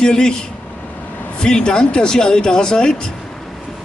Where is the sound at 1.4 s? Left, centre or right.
Centre.